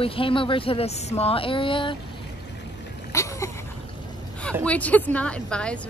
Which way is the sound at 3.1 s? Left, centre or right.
Centre.